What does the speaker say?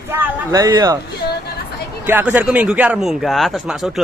Lah iya. Ki aku jarku minggu ki arep munggah terus Mak Sodol.